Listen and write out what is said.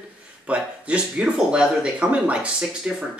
But just beautiful leather. They come in like 6 different